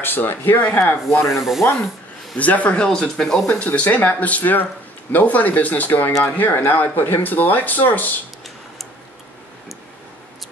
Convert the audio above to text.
Excellent. Here I have water number 1, Zephyrhills. It's been open to the same atmosphere. No funny business going on here. And now I put him to the light source.